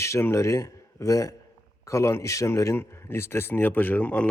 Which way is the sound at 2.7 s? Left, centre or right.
Left.